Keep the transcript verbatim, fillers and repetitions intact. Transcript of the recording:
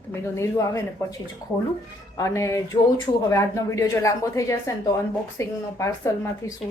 મેં તો નીલું આવે ને પછી જ ખોલું અને જોઉં છું. હવે આજનો વિડીયો જો લાંબો થઈ જશે ને તો અનબોક્સિંગનો પાર્સલમાંથી શું.